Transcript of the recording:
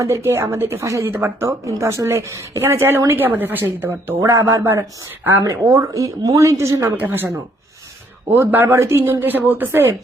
আমাদেরকে ফাঁসাই দিতে পারতো, কিন্তু আসলে এখানে চাইলে অনেকে আমাদের ফাঁসাই দিতে পারতো। ওরা বারবার মানে ওর মূল ইন্টেনশন আমাকে ফাঁসানো। ও বারবার ওই তিনজনকে এসে বলতেছে।